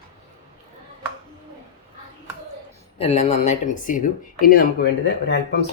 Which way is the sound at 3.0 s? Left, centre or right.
Centre.